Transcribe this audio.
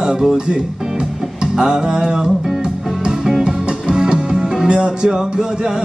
돌아보지 않아요. 몇 정거장.